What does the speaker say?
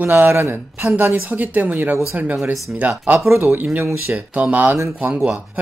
구나라는 판단이 서기 때문이라고 설명을 했습니다. 앞으로도 임영웅 씨의 더 많은 광고와